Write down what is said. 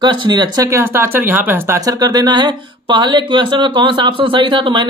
कक्ष निरीक्षक के हस्ताक्षर, यहाँ पे हस्ताक्षर कर देना है। पहले क्वेश्चन में कौन सा ऑप्शन सही था, तो मैंने